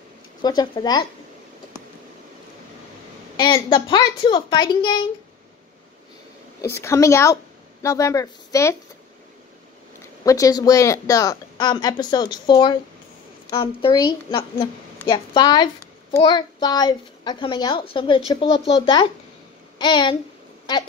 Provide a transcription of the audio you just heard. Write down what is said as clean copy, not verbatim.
So watch out for that. And the part 2 of Fighting Gang is coming out November 5th, which is when the episodes 4, 3, no, yeah, 5, 4, 5 are coming out. So I'm going to triple upload that. And at